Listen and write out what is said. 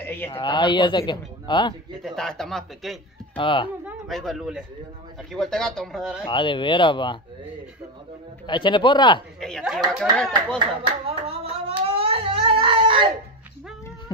Ay, ese que. ¿Ah? Este está más pequeño. Ah. Ahí va el Lule. Aquí va este gato, vamos a dar ahí. Ah, de veras, va. Échenle porra. Ey, aquí va a quebrar esta cosa.